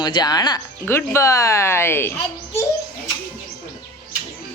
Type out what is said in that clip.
ಜಾಣ, ಗುಡ್ ಬಾಯ್.